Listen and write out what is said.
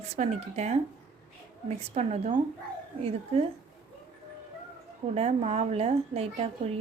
Mix பண்ணிக்கிட்டேன். Mix பண்ணதும் இதுக்கு கூட மாவில் லைட்டாக குழி.